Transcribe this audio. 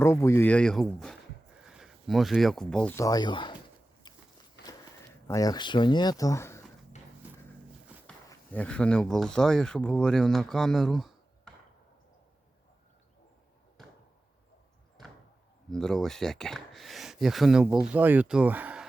Пробую я його, може, як вболтаю. А якщо ні, то якщо не вболтаю, щоб говорив на камеру. Дровосеки. Якщо не вболтаю, то.